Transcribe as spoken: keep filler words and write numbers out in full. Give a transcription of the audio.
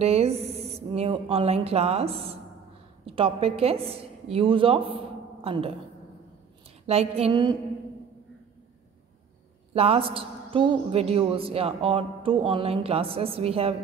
Today's new online class, the topic is use of under. Like in last two videos yeah, or two online classes, we have.